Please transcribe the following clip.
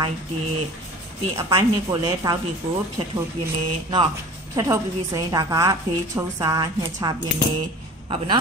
1ပြီးအပိုင်း2ကိုလည်းတောက်တွေကိုဖြတ်ထုတ်ပြမယ်နော်။ဖြတ်ထုတ်ပြီးပြီဆိုရင်ဒါကဘေးချုပ်စာညှက်ချပြမယ်ဟုတ်ပြီနော်။